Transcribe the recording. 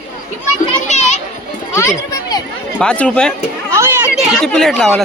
किती? 5 रुपये. किती प्लेट लावायला?